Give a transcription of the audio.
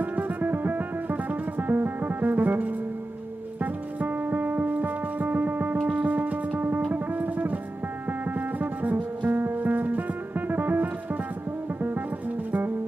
(no speech)